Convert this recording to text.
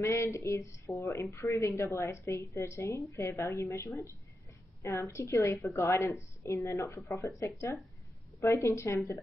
Demand is for improving AASB 13 fair value measurement, particularly for guidance in the not-for-profit sector, both in terms of